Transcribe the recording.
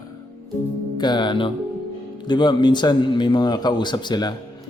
Ka ano, 'di ba minsan may mga kausap sila.